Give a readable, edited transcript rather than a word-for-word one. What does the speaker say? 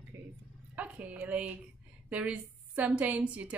Crazy. Okay, like there is sometimes you tell.